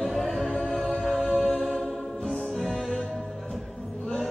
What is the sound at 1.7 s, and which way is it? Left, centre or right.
Music, centre.